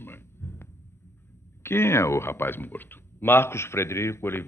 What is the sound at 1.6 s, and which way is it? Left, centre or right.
Speech, left.